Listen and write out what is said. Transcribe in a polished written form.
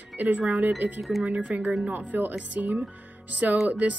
It is rounded if you can run your finger and not feel a seam. So this